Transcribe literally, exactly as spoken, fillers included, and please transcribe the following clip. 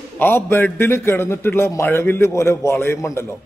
ആ ബെഡിൽ കിടന്നിട്ടുള്ള മഴവില്ല് പോലെ വളയുമുണ്ടല്ലോ.